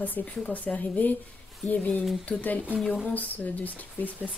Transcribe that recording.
Contraception, quand c'est arrivé, il y avait une totale ignorance de ce qui pouvait se passer.